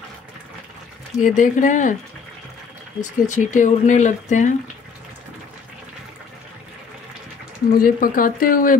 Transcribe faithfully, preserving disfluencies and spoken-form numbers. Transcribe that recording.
ये देख रहे हैं, इसके छींटे उड़ने लगते हैं। मुझे पकाते हुए।